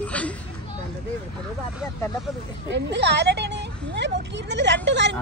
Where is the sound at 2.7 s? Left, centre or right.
Right.